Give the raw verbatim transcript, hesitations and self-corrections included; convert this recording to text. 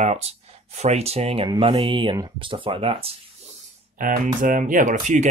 Freighting and money and stuff like that. And um, yeah, I've got a few games.